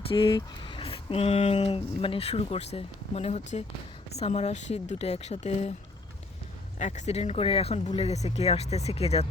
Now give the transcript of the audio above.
যে মানে শুরু করছে, মনে হচ্ছে সামার আর শীত দুটো একসাথে অ্যাক্সিডেন্ট করে এখন ভুলে গেছে কে আসতেছে কে যাচ্ছে।